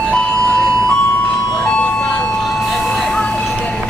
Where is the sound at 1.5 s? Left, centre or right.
Centre.